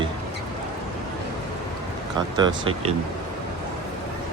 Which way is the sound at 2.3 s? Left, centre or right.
Centre.